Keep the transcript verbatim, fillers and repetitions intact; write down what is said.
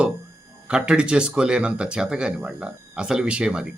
కట్టడి చేసుకోలేనంత చేతగాని వాళ్ళ? అసలు విషయం అది.